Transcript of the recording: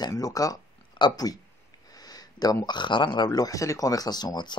نستعملو ك appui. دابا مؤخرا راه ولاو حتى les conversations واتساب.